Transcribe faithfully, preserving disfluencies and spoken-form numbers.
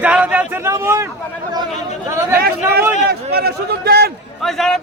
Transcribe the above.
যারা যাচ্ছেন না মই, যারা যাচ্ছেন না মই, সুযোগ দেন। যারা।